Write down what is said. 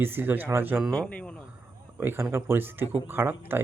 জল ছাড়ার জন্য এখানকার পরিস্থিতি খুব খারাপ, তাই।